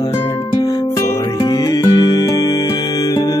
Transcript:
For you.